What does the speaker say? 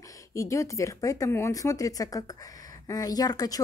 идет вверх, поэтому он смотрится как ярко-черный.